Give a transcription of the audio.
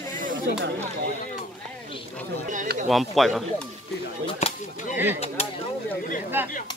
1 point ပါ။